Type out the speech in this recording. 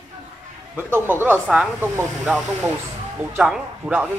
Với cái tông màu rất là sáng, tông màu chủ đạo, tông màu trắng chủ đạo trên.